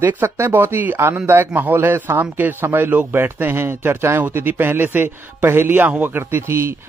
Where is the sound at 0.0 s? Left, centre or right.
Right.